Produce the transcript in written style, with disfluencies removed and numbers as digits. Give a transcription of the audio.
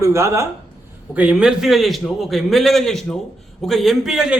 కాదా? ఒక ఎమ్మెల్సీగా చేసినావు, ఒక ఎమ్మెల్యేగా చేసినావు, ఒక ఎంపీగా చేసినావు.